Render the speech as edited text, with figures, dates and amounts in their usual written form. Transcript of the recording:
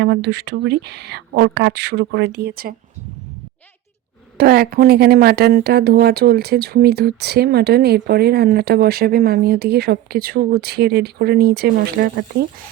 আমার দুষ্টু বুড়ি ওর কাজ শুরু করে দিয়েছে। তো এখন এখানে মাটনটা ধোয়া চলছে, ঝুমি ধুচ্ছে মাটন, এরপরে রান্নাটা বসাবে। মামি ওদিকে সব কিছু গুছিয়ে রেডি করে নিয়েছে মশলাপাতি।